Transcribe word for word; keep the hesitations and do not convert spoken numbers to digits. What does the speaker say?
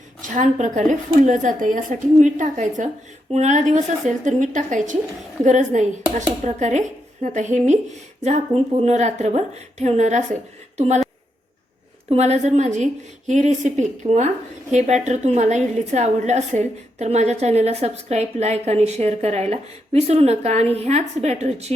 छान प्रकारे फुललं जातं. यासाठी मीठ टाकायचं. उन्हाळा दिवस असेल तर मीठ टाकायची गरज नाही. अशा प्रकारे आता हे मी झाकून पूर्ण रात्रभर ठेवणार असेल. तुम्हाला तुम्हाला जर माझी ही रेसिपी किंवा हे बॅटर तुम्हाला इडलीचं आवडलं असेल तर माझ्या चॅनलला सबस्क्राईब, लाईक आणि शेअर करायला विसरू नका. आणि ह्याच बॅटरची.